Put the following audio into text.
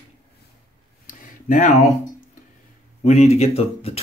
Now we need to get the